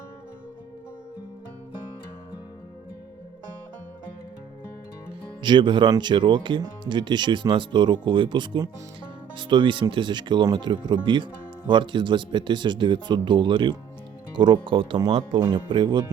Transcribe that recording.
Jeep Grand Cherokee 2018 року випуску, 108 тисяч кілометрів пробіг, вартість 25 900 доларів, коробка автомат, повноприводна.